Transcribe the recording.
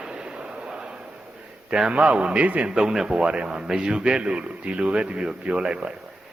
ဓမ္မကိုနေ့စဉ်သုံးတဲ့ဘဝထဲမှာမယူခဲ့လို့လို့ဒီလိုပဲတပည့်တော်ပြောလိုက်ပါတယ်။